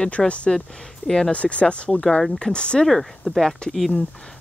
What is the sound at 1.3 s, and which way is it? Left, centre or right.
Speech, left.